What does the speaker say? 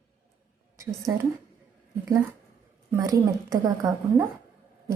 చూసారా, ఇట్లా మరీ మెత్తగా కాకుండా.